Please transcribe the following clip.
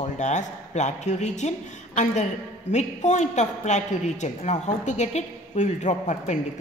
Called as plateau region, and the midpoint of plateau region. Now how to get it? We will draw perpendicular.